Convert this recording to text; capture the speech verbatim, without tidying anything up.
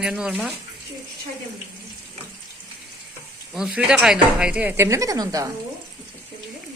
Normal. Şey, çay demliyorum. Onun suyu da kaynıyor Hayri. Demlemeden ondan. Yok. Demliyorum.